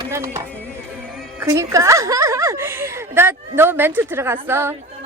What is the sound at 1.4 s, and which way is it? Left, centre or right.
A woman's voice, centre.